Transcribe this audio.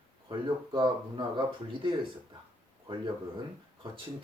권력과 문화가 분리되어 있었다. 권력은 거친